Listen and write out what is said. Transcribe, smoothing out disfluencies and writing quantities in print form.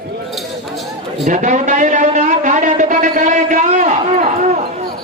జత ఉన్నాయా లేవునా? కాడి అందుబాటు కాలే ఇంకా.